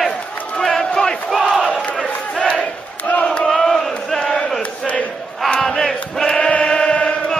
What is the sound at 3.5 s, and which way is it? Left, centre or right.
Chant, centre.